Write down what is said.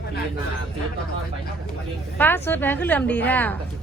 ปีหน้าปีต่อๆไปเฮาก็สิเก่ง ป้าสุดแม่คือเหลื่อมดีแท้